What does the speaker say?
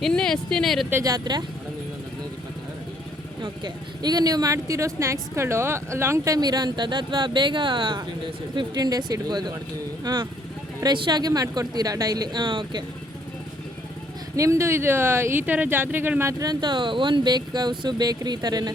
ಇನ್ನು ಎಷ್ಟು ದಿನ ಇರುತ್ತೆ ಜಾತ್ರೆ? ಮೇಡಮ್, ಇನ್ನೊಂದು 15-20 ದಿನ ನಡೆಯುತ್ತೆ. ಓಕೆ, ಈಗ ನೀವು ಮಾಡ್ತಿರೋ ಸ್ನ್ಯಾಕ್ಸ್ಗಳು ಲಾಂಗ್ ಟೈಮ್ ಇರೋ ಅಂಥದ್ದು ಅಥವಾ ಬೇಗ? 15 ಡೇಸ್. 15 ಡೇಸ್ ಇಡ್ಬೋದು. ಮಾಡ್ತೀವಿ. ಹಾಂ, ಫ್ರೆಶ್ ಆಗಿ ಮಾಡಿಕೊಡ್ತೀರಾ ಡೈಲಿ? ಹಾಂ, ಓಕೆ. ನಿಮ್ಮದು ಇದು ಈ ಥರ ಜಾತ್ರೆಗಳು ಮಾತ್ರ ಅಂತ ಓನ್ ಬೇಕ್ ಹೌಸು, ಬೇಕ್ರಿ ಈ ಥರ?